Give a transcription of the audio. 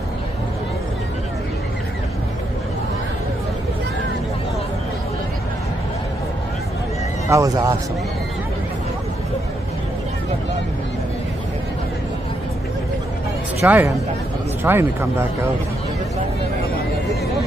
That was awesome. It's trying to come back out.